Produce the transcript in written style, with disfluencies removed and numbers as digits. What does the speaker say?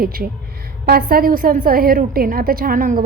घ्यायची. 5-6 दिवसांचं हे रुटीन आता छान अंग.